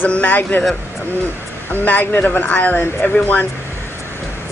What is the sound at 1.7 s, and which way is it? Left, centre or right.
Speech, left.